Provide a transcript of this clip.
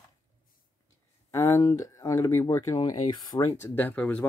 And I'm going to be working on a freight depot as well.